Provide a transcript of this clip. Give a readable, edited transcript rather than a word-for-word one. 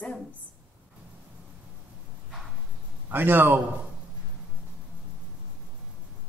Sims. I know.